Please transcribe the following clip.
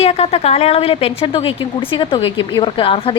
പൂർത്തിയാക്കാത്ത കാലയളവിലെ പെൻഷൻ തുകയ്ക്കും കുടിശ്ശിക തുകയ്ക്കും ഇവർക്ക് അർഹത.